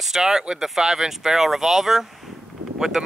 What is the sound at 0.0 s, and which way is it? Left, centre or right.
Speech, centre.